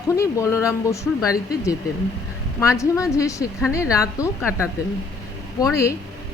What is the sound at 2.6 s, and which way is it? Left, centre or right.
Speech, centre.